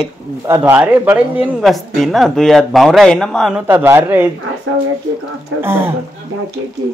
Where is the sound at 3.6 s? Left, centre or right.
Centre.